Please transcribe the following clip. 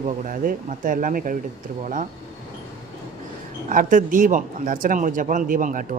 போகக்கூடாது. மற்ற எல்லாமே கழுவிட்டு எடுத்துகிட்டு போகலாம். அடுத்து தீபம். அந்த அர்ச்சனை முடிஞ்ச அப்புறம் தீபம் காட்டுவாங்க.